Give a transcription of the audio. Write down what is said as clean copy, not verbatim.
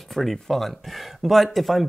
Pretty fun. But if I'm